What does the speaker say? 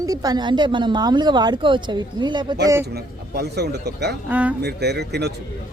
పని అంటే మనం మామూలుగా వాడుకోవచ్చా వీటిని, లేకపోతే? వాడుకోవచ్చు మేడం. పల్స ఉంటుంది తొక్క, మీరు డైరెక్ట్ తినొచ్చు.